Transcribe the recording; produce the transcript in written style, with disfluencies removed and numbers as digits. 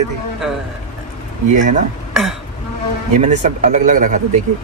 ये है ना, ये मैंने सब अलग अलग रखा था। देखिए।